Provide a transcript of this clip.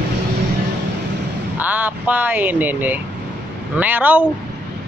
Apa ini nih? Nero.